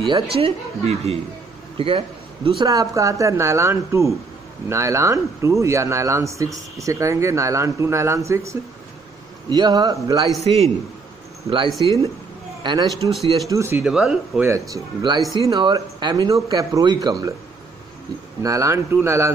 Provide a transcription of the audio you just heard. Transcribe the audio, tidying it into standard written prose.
HBV, ठीक है। दूसरा आपका आता है नायलॉन 2, नायलॉन 2 या नायलॉन 6 इसे कहेंगे, नायलॉन 2 नायलॉन 6। यह glycine NH2CH2COOH, glycine और एमिनोकैप्रोइक अम्ल, नायलॉन 2 नायलॉन।